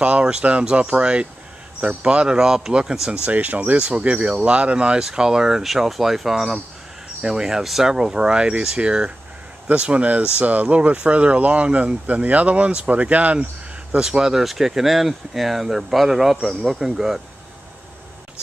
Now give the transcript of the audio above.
Flower stems upright. They're budded up, looking sensational. This will give you a lot of nice color and shelf life on them. And we have several varieties here. This one is a little bit further along than the other ones, but again, this weather is kicking in and they're budded up and looking good.